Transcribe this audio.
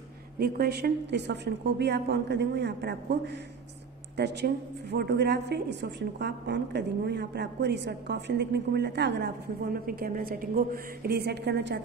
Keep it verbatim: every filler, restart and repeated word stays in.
Requisition, तो इस option को भी आप ऑन कर देंगे। यहाँ पर आपको टचिंग फोटोग्राफ है, इस ऑप्शन को आप ऑन कर देंगे। यहाँ पर आपको रीसेट का ऑप्शन देखने को मिल रहा था। अगर आप अपने फ़ोन में अपनी कैमरा सेटिंग को रीसेट करना चाहते।